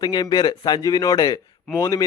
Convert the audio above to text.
Gambhir സഞ്ജുവിനോട് 3